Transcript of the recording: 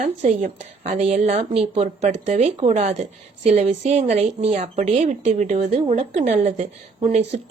செய்யும். அதையெல்லாம் நீ பொருட்படுத்தவே கூடாது. சில விஷயங்களை நீ அப்படியே விட்டு விடுவது உனக்கு நல்லது. உன்னை சுற்றி.